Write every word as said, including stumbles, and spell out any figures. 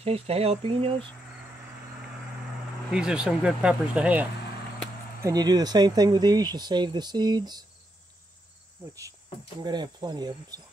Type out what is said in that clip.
Taste of jalapenos. These are some good peppers to have. And you do the same thing with these. You save the seeds, which I'm gonna have plenty of them. So.